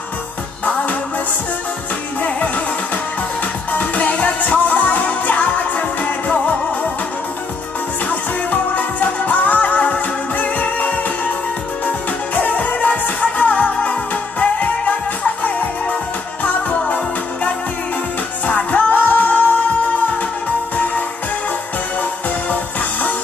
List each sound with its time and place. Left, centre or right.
2.2 s music: left
3.7 s music: left
8.5 s music: left
12.4 s music: left
18.5 s music: left